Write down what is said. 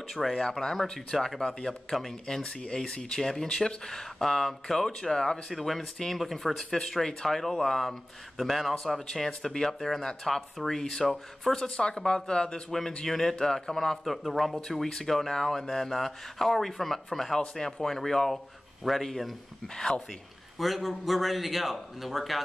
Ray Oppenheimer to talk about the upcoming NCAC Championships. Coach, obviously the women's team looking for its fifth straight title. The men also have a chance to be up there in that top three. So first, let's talk about this women's unit coming off the Rumble 2 weeks ago now, and then how are we from a health standpoint? Are we all ready and healthy? We're ready to go. And the workouts.